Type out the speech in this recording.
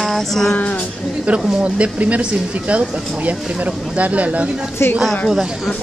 Ah, sí. Pero como de primer significado, pues como ya primero como darle a la Sí, a Buda.